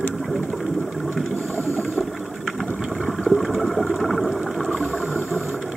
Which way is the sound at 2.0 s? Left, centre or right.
Centre.